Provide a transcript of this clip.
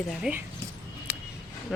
ಇದ್ದಾವೆ.